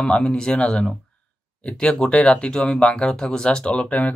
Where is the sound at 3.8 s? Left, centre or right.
Left.